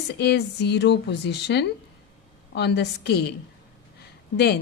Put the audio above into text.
This is 0 position on the scale. Then